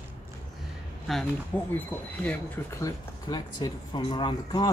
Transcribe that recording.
And what we've got here, which we've collected from around the garden.